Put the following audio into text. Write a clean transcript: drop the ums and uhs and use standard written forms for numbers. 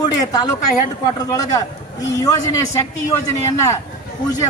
ಕೂಡಿ ತಾಲೂಕಾ ಹೆಡ್ ಕ್ವಾರ್ಟರ್ದೊಳಗ ಈ ಯೋಜನೆ, ಶಕ್ತಿ ಯೋಜನೆಯನ್ನ ಪೂಜ್ಯ.